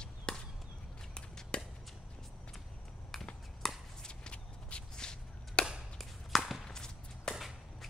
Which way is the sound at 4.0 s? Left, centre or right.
Left.